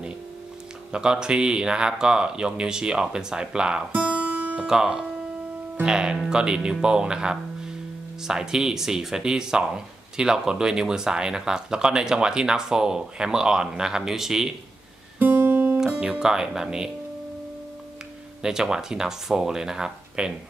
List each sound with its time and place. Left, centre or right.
0.9 s speech: centre
3.9 s music: right
4.6 s speech: centre
15.1 s guitar: right
16.0 s speech: centre
18.4 s speech: centre